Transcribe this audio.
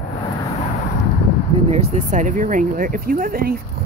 And there's this side of your Wrangler. If you have any